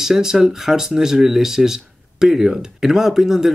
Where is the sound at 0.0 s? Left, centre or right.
Centre.